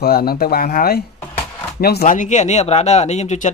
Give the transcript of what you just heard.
ប្រើអាហ្នឹងទៅបានហើយខ្ញុំស្រឡាញ់ជាងគេអានេះ brother អានេះខ្ញុំចូលចិត្ត។